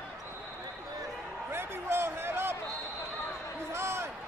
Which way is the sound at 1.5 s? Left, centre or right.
Right.